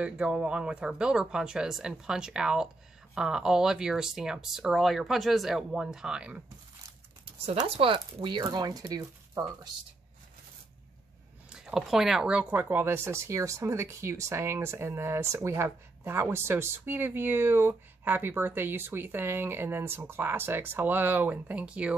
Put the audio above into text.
Go along with our builder punches and punch out all of your stamps or all your punches at one time. So that's what we are going to do first. I'll point out real quick while this is here, some of the cute sayings in this. We have, "That was so sweet of you," "Happy birthday, you sweet thing," and then some classics, "Hello" and "Thank you."